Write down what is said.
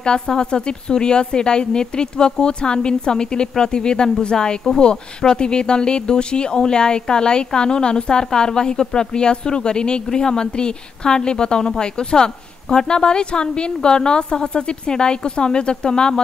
सहसचिव सूर्य सेडाई नेतृत्वको छानबिन समितिले प्रतिवेदन बुझाएको हो। प्रतिवेदनले दोषी औल्याएकालाई कानून अनुसार कारवाहीको प्रक्रिया सुरु गरिने गृहमन्त्री खाँडले बताउनु भएको छ। घटनाबारे छानबिन गर्न सहसचिव सेडाईको संयोजकत्वमा।